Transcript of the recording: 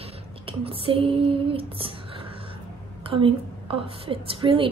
You can see it's coming off. It's really